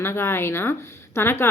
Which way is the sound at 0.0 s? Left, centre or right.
Left.